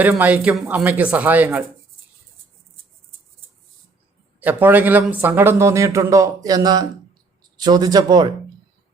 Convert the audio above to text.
അയക്കും അമ്മയ്ക്ക് സഹായങ്ങൾ. എപ്പോഴെങ്കിലും സങ്കടം തോന്നിയിട്ടുണ്ടോ എന്ന് ചോദിച്ചപ്പോൾ.